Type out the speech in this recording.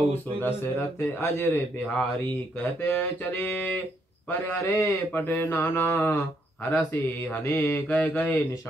सो दशरथ अजर बिहारी। कहते चले पर हरे पट नाना, हरसे हने गए गए निशान।